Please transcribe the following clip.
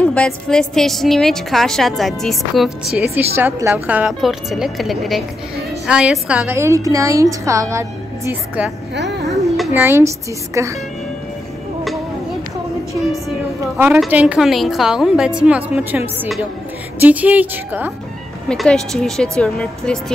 Բայց PlayStation-ի մեջ քաշած է, դիսկով չի։ Էսի շատ լավ խաղ է, փորձել եք, հələ գրեք։ Այ էս խաղը, Էրիկ, նա ինչ խաղ է, դիսկը։ Նա ինչ դիսկը։ Այդ խաղը չեմ սիրում։ Առաջ այնքան էինք խաղում, բայց հիմա ասում եմ չեմ սիրում։ GTA չկա։ Մեկը ես չհիշեցի, որ մեր PlayStation։